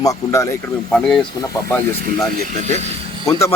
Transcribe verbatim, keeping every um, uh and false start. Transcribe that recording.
మాకు ఉండాలి, ఇక్కడ మేము పండుగ చేసుకున్నా పబ్బాలు చేసుకున్నా అని చెప్పంటే కొంతమంది.